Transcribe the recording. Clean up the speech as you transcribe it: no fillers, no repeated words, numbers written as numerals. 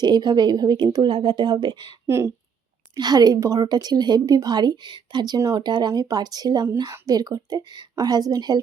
এইভাবে এইভাবে কিন্তু লাগাতে হবে। আর এই বড়টা ছিল হেব্বি ভারী, তার জন্য ওটা আর আমি পারছিলাম না বের করতে। আমার হাজব্যান্ড হেল্প।